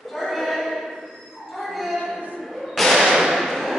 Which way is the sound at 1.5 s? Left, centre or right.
Centre.